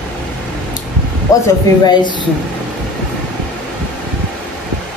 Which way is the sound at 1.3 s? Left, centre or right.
Centre.